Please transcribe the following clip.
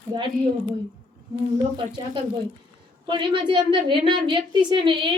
ગાડીઓ હોય, નોકર ચાકર હોય, પણ એમાં જે અંદર રહેનાર વ્યક્તિ છે ને એ.